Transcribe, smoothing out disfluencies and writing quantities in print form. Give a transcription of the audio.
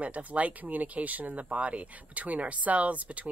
Of light communication in the body, between our cells, between